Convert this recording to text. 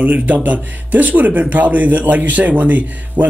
Dumped on. This would have been probably the, like you say, when the